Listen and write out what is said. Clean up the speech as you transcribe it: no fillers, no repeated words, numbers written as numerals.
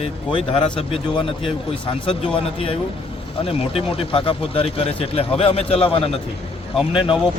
કોઈ ધારાસભ્ય જોવા નથી આવ્યું, કોઈ સાંસદ જોવા નથી આવ્યું અને મોટી મોટી ફાંકા ફોજદારી કરે છે. એટલે હવે અમે ચલાવવાના નથી. અમને નવો